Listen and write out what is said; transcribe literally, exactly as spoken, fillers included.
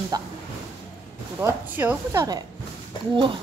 그렇지, 어이구 잘해. 우와.